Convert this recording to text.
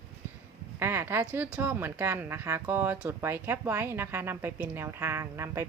ถ้าชื่นชอบเหมือนกันนะคะ ก็จดไว้แคปไว้นะคะนำไปเป็นแนวทางนำไป